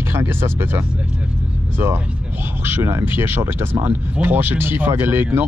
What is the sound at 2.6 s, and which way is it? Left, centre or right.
Speech, right.